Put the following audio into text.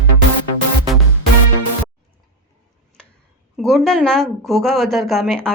ગોંડલના ઘોઘાવદર ગામે.